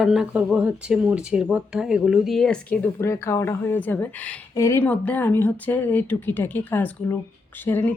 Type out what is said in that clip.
রান্না করব হচ্ছে মরিচের ভর্তা। এগুলো দিয়ে আজকে দুপুরে খাওয়াটা হয়ে যাবে। এরই মধ্যে আমি হচ্ছে এই টুকিটাকি কাজগুলো সেরে নিচ্ছি।